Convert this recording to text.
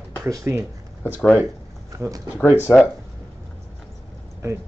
Pristine. That's great. It's a great set.